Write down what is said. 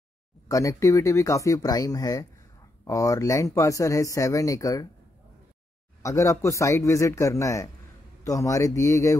Connectivity भी काफ़ी prime है और लैंड पार्सल है 7 एकड़। अगर आपको साइट विजिट करना है तो हमारे दिए गए।